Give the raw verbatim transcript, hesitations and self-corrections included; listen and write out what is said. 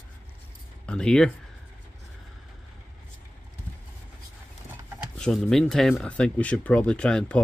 and here. So in the meantime, I think we should probably try and